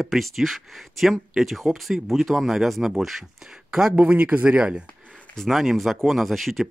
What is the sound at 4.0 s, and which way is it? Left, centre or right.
Speech, right.